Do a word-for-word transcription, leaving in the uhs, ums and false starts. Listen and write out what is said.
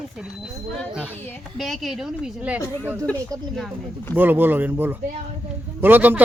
બે કહી દઉં ને બીજું. બોલો બોલો બેન, બોલો બોલો. તમ.